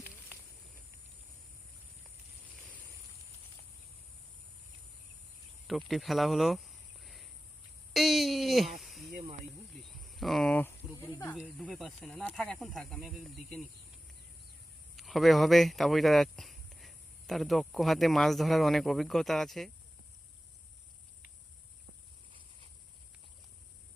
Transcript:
টোপটি ফেলা হলো। এই ইয়ে মারি বুঝলিস, ও পুরোপুরি ডুবে ডুবে পাচ্ছে না। না থাক, এখন থাক, আমি আগে দিকে নি। হবে হবে। তারপরে তার দক্ষ হাতে মাছ ধরার অনেক অভিজ্ঞতা আছে।